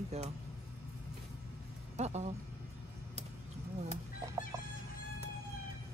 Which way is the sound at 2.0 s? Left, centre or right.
Right.